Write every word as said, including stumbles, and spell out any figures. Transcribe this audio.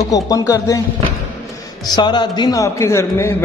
को ओपन कर दें, सारा दिन आपके घर में।